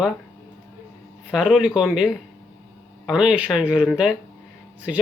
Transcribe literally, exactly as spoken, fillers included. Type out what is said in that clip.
Ferroli kombi ana eşanjöründe sıcak.